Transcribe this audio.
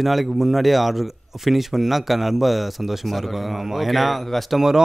நாளைக்கு முன்னாடியே order finish பண்ணால் ரொம்ப சந்தோஷமாக இருக்கும். ஆமாம், ஏன்னா கஸ்டமரும்.